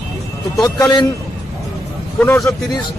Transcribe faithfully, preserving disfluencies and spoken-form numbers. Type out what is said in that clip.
তো তৎকালীন পনেরোশো তিরিশ।